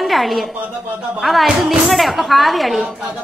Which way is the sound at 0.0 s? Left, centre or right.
Centre.